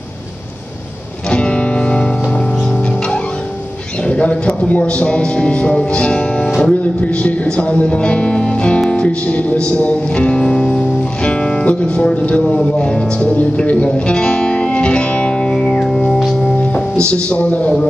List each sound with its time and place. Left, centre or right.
1.3 s music: left
4.1 s speech: left
9.7 s music: left
12.4 s speech: left
13.8 s music: left
15.9 s music: centre
17.1 s speech: left